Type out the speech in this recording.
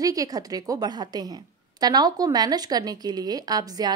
के खतरे को बढ़ाते हैं। तनाव को मैनेज करने के लिए आप ज्यादा।